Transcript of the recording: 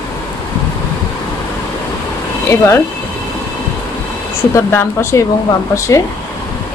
এবার সুতার ডান পাশে এবং বাম পাশে।